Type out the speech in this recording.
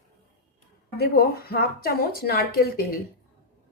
দেব half চামচ নারকেল তেল।